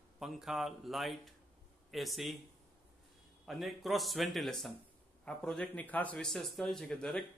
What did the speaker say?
પંખા, લાઇટ, એસી અને cross ventilation. આ પ્રોજેક્ટની ખાસ વિશેષતા એ છે કે દરેક